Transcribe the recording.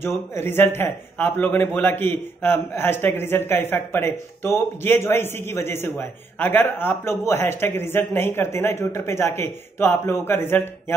जो रिजल्ट है, आप लोगों ने बोला कि हैशटैग रिजल्ट का इफेक्ट पड़े, तो ये जो है इसी की वजह से हुआ है। अगर आप लोग वो हैशटैग रिजल्ट नहीं करते ना ट्विटर पे जाके, तो आप लोगों का रिजल्ट यहाँ।